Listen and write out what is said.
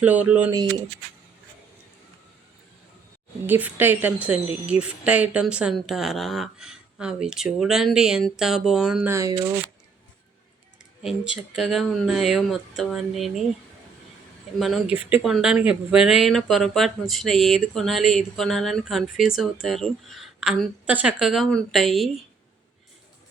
ఫ్లోర్లోని gift items అండి. Gift items అంటారా, అవి చూడండి ఎంత బాగున్నాయో, ఎంత చక్కగా ఉన్నాయో మొత్తం అన్నీని. మనం గిఫ్ట్ కొనడానికి ఎవరైనా పొరపాటున వచ్చినా ఏది కొనాలి ఏది కొనాలని కన్ఫ్యూజ్ అవుతారు, అంత చక్కగా ఉంటాయి.